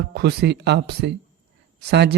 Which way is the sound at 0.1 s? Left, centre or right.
Right.